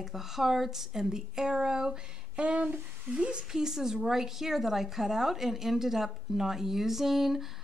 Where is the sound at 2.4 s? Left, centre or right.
Right.